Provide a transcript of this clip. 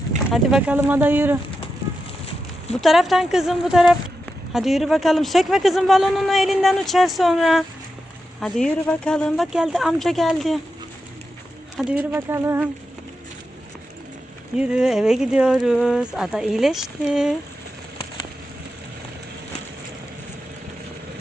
Hadi bakalım Ada yürü. Bu taraftan kızım, bu taraf. Hadi yürü bakalım. Sökme kızım balonunu, elinden uçar sonra. Hadi yürü bakalım. Bak geldi amca geldi. Hadi yürü bakalım. Yürü, eve gidiyoruz. Ada iyileşti.